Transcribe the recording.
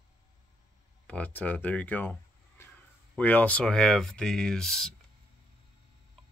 But there you go. We also have these.